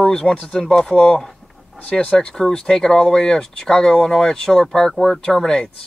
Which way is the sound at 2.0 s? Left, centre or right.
Left.